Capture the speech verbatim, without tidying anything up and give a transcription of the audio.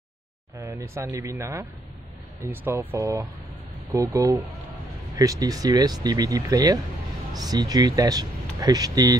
Uh, Nissan Livina installed for Google H D series D V D player C G H D.